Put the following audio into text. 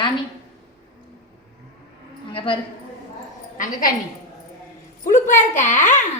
சாமி அங்கே பாரு, அங்கே காமி. புளிப்பா இருக்கா?